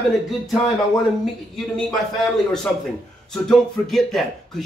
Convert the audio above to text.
A good time. I want to meet you to meet my family or something. So don't forget that, because